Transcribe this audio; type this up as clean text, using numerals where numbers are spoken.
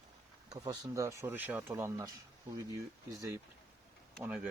Kafasında soru işareti olanlar bu videoyu izleyip ona göre.